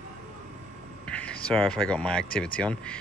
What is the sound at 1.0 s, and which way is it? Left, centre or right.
Speech, centre.